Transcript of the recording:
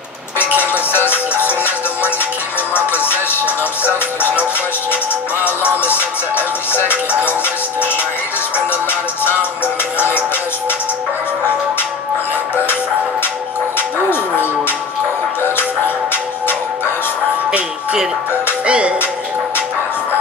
Became possessive. Soon as the money came in my possession, I'm selfish, no question. My alarm is set to every second, no resting. My haters spend a lot of time with me, I'm their best friend. I'm their best friend. Go best friend. Go best friend. Go best friend. Hey, get it.